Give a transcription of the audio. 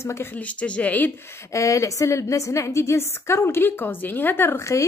ما كيخليش التجاعيد. العسل البنات هنا عندي ديال السكر والجليكوز، يعني هذا الرخيص.